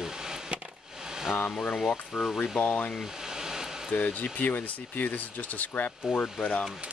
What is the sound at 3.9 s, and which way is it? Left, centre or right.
Speech, left.